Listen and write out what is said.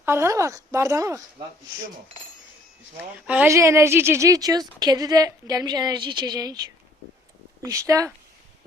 Arkana bak. Bardağına bak. Lan içiyor mu? İsmail. Arkadaşlar enerji içeceği içiyoruz. Kedi de gelmiş enerji içeceğini içiyor. İşte.